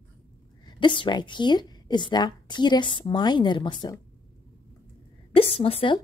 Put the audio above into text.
This right here is the teres minor muscle. This muscle